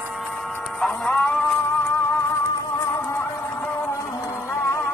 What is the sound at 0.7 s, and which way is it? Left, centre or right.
Music, centre.